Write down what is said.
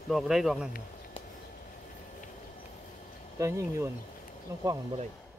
ดอกใดดอกนั้นน่ะ แต่ยิ่งอยู่อันน้ำคลองมันบ่ได้